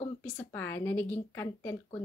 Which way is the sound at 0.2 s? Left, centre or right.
Centre.